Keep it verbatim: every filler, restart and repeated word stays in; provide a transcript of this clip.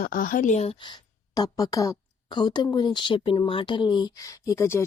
అహల్య తప్పక గౌతమ్ గురించి చెప్పిన మాటల్ని ఇక.